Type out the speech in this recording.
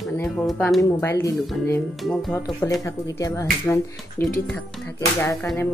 মানে সৰুৰ পৰা আমি মোবাইল দিলোঁ, মানে মই ঘৰত অকলে থাকোঁ, কেতিয়াবা হাজবেণ্ড ডিউটিত থাকে, যাৰ কাৰণে।